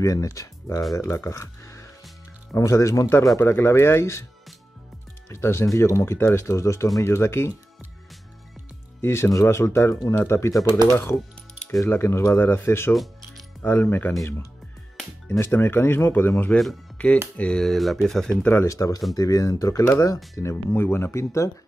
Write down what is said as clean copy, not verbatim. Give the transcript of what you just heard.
Bien hecha la caja. Vamos a desmontarla para que la veáis. Es tan sencillo como quitar estos dos tornillos de aquí y se nos va a soltar una tapita por debajo, que es la que nos va a dar acceso al mecanismo. En este mecanismo podemos ver que la pieza central está bastante bien troquelada, tiene muy buena pinta.